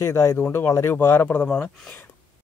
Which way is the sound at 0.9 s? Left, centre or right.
Left.